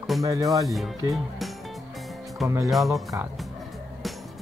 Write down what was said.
Ficou melhor ali, ok? Ficou melhor alocado.